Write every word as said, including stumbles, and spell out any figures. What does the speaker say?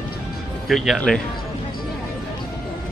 เยอะแยะเลย